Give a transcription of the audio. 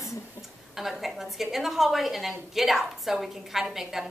I'm like, okay, let's get in the hallway and then get out so we can kind of make that.